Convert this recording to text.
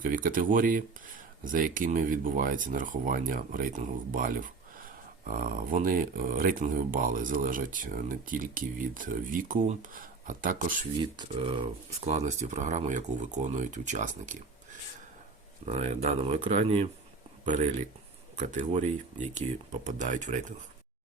Вікові категорії, за якими відбувається нарахування рейтингових балів. Рейтингові бали залежать не тільки від віку, а також від складності програми, яку виконують учасники. На даному екрані перелік категорій, які попадають в рейтинг.